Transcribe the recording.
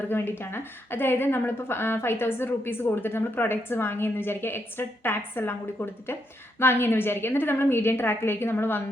വേണ്ടിയിട്ടാണ്. അതായത് നമ്മളിപ്പോൾ 5000 റുപ്പീസ് കൊടുത്തിട്ട് നമ്മൾ പ്രൊഡക്ട്സ് വാങ്ങിയെന്ന് വിചാരിക്കുക, എക്സ്ട്രാ ടാക്സ് എല്ലാം കൂടി കൊടുത്തിട്ട് വാങ്ങിയെന്ന് വിചാരിക്കുക. എന്നിട്ട് നമ്മൾ മീഡിയം ട്രാക്കിലേക്ക് നമ്മൾ വന്നു.